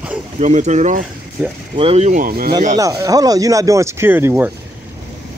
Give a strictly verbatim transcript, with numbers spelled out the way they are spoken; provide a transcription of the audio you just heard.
You want me to turn it off? Yeah. Whatever you want, man. No, no, no. Hold on. You're not doing security work.